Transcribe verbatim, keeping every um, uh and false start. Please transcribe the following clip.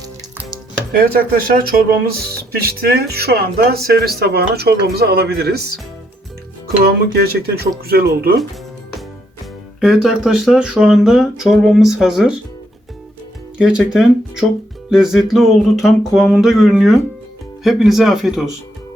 Evet arkadaşlar, çorbamız pişti. Şu anda servis tabağına çorbamızı alabiliriz. Kıvamı gerçekten çok güzel oldu. Evet arkadaşlar, şu anda çorbamız hazır. Gerçekten çok lezzetli oldu. Tam kıvamında görünüyor. Hepinize afiyet olsun.